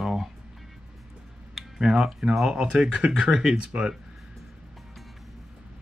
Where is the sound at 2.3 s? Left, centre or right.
Centre.